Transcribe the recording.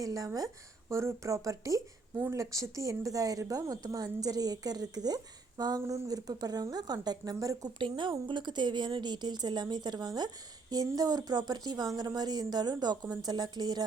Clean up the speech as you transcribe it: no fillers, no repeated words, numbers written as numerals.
இல்லாமல் ஒரு ப்ராப்பர்ட்டி 3,80,000 ரூபாய். மொத்தமாக 5.5 ஏக்கர் இருக்குது. வாங்கணும்னு விருப்பப்படுறவங்க கான்டாக்ட் நம்பரை கூப்பிட்டிங்கன்னா உங்களுக்கு தேவையான டீட்டெயில்ஸ் எல்லாமே தருவாங்க. எந்த ஒரு ப்ராப்பர்ட்டி வாங்குற மாதிரி இருந்தாலும் டாக்குமெண்ட்ஸ் எல்லாம் கிளியராக.